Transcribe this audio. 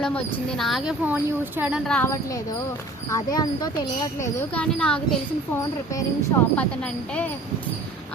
వచ్చింది. నాకే phone use చేయడం రావట్లేదు, అదే అంతో తెలియట్లేదు. కానీ నాకు తెలిసిన phone repairing shop అతను అంటే.